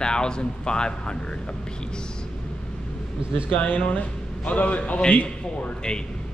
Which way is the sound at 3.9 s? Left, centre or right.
Left.